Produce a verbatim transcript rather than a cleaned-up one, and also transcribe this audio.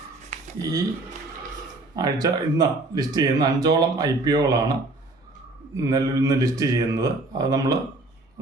ഈ ആഴ്ച ഇന്ന് ലിസ്റ്റ് ചെയ്യുന്ന അഞ്ചോളം I P ഒകളാണ് ഇന്ന് ലിസ്റ്റ് ചെയ്യുന്നത്. അത് നമ്മൾ.